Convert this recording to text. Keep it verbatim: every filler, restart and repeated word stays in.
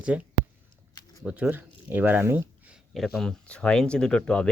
প্রচুর। এবার আমি এরকম ছয় ইঞ্চি দুটো টবে।